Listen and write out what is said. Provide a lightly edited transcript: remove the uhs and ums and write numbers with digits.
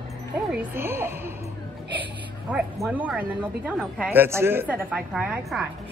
There, you see it? All right, one more and then we'll be done, okay? That's it. Like you said, if I cry, I cry.